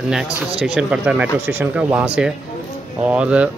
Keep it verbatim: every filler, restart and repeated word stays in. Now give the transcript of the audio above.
Next station पड़ता है metro station का, वहाँ से है। और।